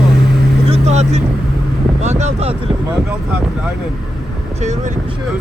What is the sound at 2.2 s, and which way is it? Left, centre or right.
Speech, right.